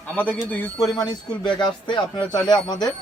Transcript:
আমাদের কিন্তু হিউজ পরিমাণ স্কুল ব্যাগ আসছে, আপনারা চাইলে আমাদের।